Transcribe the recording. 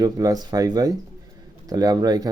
Plus 5i। তাহলে আমরা এখানে।